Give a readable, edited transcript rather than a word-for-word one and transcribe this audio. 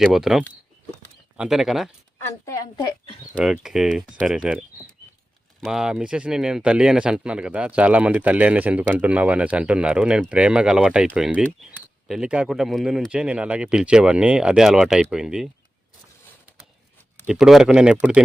చేయబోతున్నాం. అంతేనా కనా? అంతే అంతే. ఓకే, సరే సరే. మా మిస్సెస్ని నేను తల్లి అనేసి అంటున్నాను కదా, చాలామంది తల్లి అనేసి ఎందుకు అంటున్నావు అనేసి అంటున్నారు. నేను ప్రేమగా అలవాటు అయిపోయింది. పెళ్ళి కాకుండా ముందు నుంచే నేను అలాగే పిలిచేవాడిని, అదే అలవాటు అయిపోయింది. ఇప్పటి వరకు నేను ఎప్పుడు.